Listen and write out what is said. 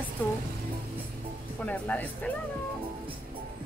Tú ponerla de este lado.